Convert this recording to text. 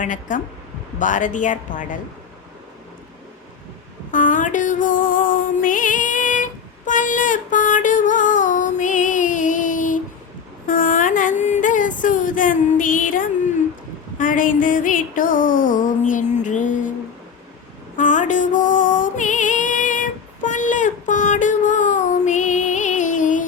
வணக்கம். பாரதியார் பாடல். ஆடுவோமே பல்லு பாடுவோமே, ஆனந்த சுதந்திரம் அடைந்து விட்டோம் என்று. ஆடுவோமே பல்லு பாடுவோமே.